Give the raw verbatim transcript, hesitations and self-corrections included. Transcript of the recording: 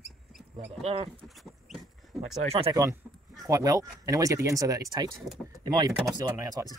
Blah, blah, blah. Like so. Try and tape it on quite well, and always get the end so that it's taped. It might even come off still. I don't know how tight this is.